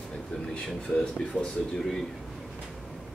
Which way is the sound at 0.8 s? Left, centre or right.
Centre.